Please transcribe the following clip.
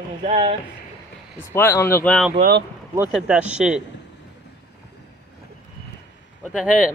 His ass. It's white on the ground, bro. Look at that shit. What the heck?